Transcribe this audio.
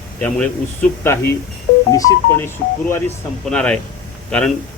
त्यामुळे उत्सुकता ही निश्चितपणे शुक्रवारी संपणार आहे, कारण.